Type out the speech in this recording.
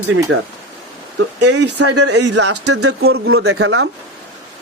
Centimetre. তো এই সাইডের এই লাস্টের যে কোরগুলো দেখালাম।